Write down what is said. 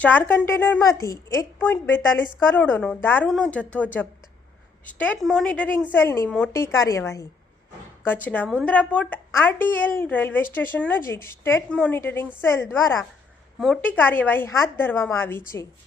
ચાર કન્ટેનરમાંથી 1.42 કરોડનો દારૂનો જથ્થો જપ્ત. સ્ટેટ મોનિટરિંગ સેલની મોટી કાર્યવાહી. કચ્છના Mundra port RDL railway station નજીક state monitoring cell દ્વારા મોટી કાર્યવાહી હાથ ધરવામાં આવી છે.